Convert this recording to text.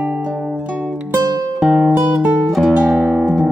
(no speech)